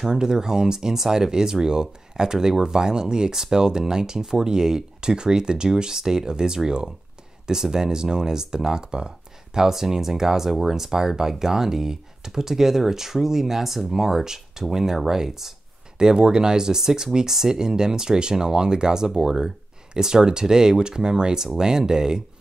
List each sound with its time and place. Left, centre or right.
0.1 s speech: right
9.7 s speech: centre
16.0 s speech: right